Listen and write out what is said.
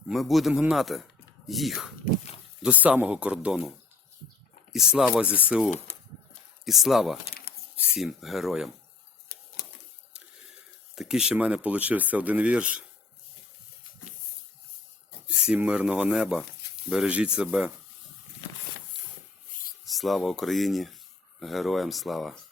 Ми будемо гнати їх до самого кордону. І слава ЗСУ, і слава всім героям. Такий ще в мене получився один вірш. Всім мирного неба, бережіть себе. Слава Україні! Героям слава!